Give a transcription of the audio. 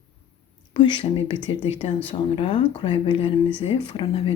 Bu işlemi bitirdikten sonra kurabiyelerimizi fırına vereceğiz.